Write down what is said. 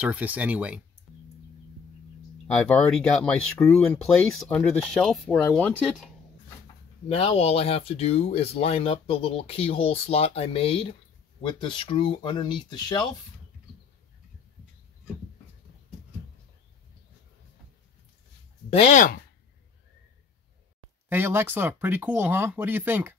Surface anyway. I've already got my screw in place under the shelf where I want it. Now all I have to do is line up the little keyhole slot I made with the screw underneath the shelf. Bam! Hey Alexa, pretty cool, huh? What do you think?